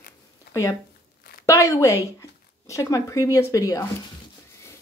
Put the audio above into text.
Oh yeah, by the way, check my previous video.